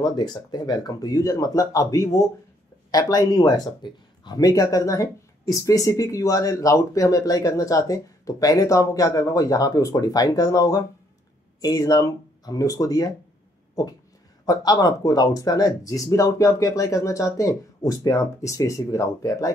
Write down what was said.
देख सकते हैं welcome to user, मतलब अभी वो अप्लाई नहीं हुआ है सब पे। हमें क्या करना है, स्पेसिफिक यूआरएल राउट पे हम अप्लाई करना चाहते हैं, तो पहले तो आपको क्या करना होगा, यहाँ पे उसको डिफाइन करना होगा, एज नाम हमने उसको दिया है, ओके। और अब आपको राउट्स पे आना है, जिस भी राउट पे आपको अप्लाई करना चाहते हैं उस पर आप स्पेसिफिक राउट पे अप्लाई।